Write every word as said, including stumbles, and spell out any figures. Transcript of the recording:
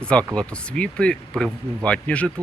Заклад освіти, приватні житлові.